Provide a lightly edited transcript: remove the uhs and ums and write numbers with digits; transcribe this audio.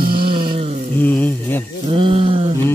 Yan.